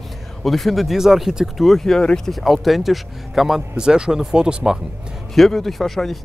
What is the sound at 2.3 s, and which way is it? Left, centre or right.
Speech, centre.